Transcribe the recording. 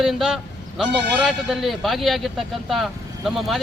ನಮ್ಮ ಹೋರಾಟದಲ್ಲಿ ಭಾಗಿಯಾಗಿರ್ತಕ್ಕಂಥ ನಮ್ಮ ಮಾದಿಗ.